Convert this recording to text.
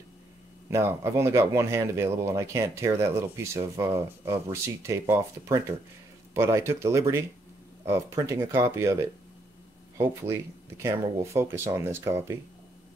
Now, I've only got one hand available and I can't tear that little piece of receipt tape off the printer, but I took the liberty of printing a copy of it. Hopefully the camera will focus on this copy.